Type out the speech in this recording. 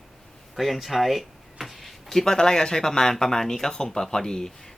ก็ยังใช้ คิดว่าตอนแรกจะใช้ประมาณนี้ก็คงพอดี